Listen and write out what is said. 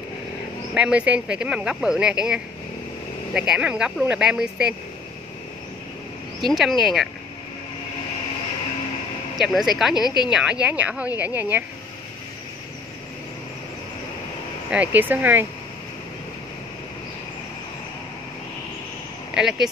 30 cm về cái mầm gốc bự nè cả nhà. Là cả mầm gốc luôn là 30 cm. 900 ngàn ạ. Chập nữa sẽ có những cái cây nhỏ giá nhỏ hơn nha cả nhà nha. Rồi, cây số 2. Đây là cây.